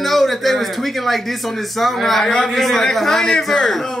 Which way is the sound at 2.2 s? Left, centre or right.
Centre.